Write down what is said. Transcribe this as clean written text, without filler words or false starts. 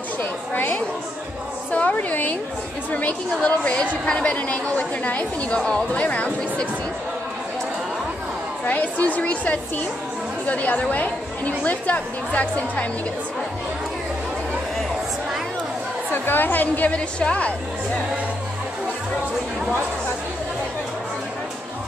Shape, right? So all we're doing is we're making a little ridge. You kind of at an angle with your knife and you go all the way around 360. Right? As soon as you reach that seam, you go the other way and you lift up at the exact same time and you get the square. Spiral. So go ahead and give it a shot.